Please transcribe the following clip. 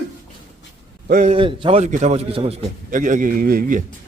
에, 잡아줄게, 잡아줄게, 잡아줄게. 여기, 여기, 위에, 위에.